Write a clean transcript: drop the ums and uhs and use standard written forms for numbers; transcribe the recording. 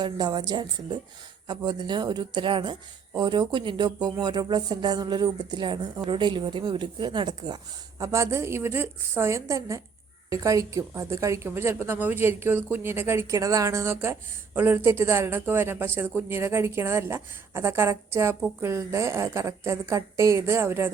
ഉണ്ടാവാൻ ചാൻസ് ഉണ്ട്. അപ്പോൾ അതിന് ഒരു ഉത്തരമാണ്, ഓരോ കുഞ്ഞിൻ്റെ ഒപ്പവും ഓരോ പ്ലസൻ്റ എന്നുള്ള രൂപത്തിലാണ് ഓരോ ഡെലിവറിയും ഇവർക്ക് നടക്കുക. അപ്പോൾ അത് ഇവർ സ്വയം തന്നെ കഴിക്കും. അത് കഴിക്കുമ്പോൾ ചിലപ്പോൾ നമ്മൾ വിചാരിക്കും അത് കുഞ്ഞിനെ കഴിക്കണതാണ് എന്നൊക്കെ ഉള്ളൊരു തെറ്റിദ്ധാരണ ഒക്കെ വരാം. പക്ഷെ അത് കുഞ്ഞിനെ കഴിക്കണതല്ല, അത് കറക്റ്റ് ആ പൂക്കളുടെ കറക്റ്റ് അത് കട്ട് ചെയ്ത് അവരത്.